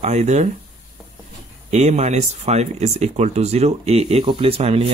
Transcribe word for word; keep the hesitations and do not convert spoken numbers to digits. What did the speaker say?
Either a minus five is equal to zero, a a को प्लेसमा हामीले।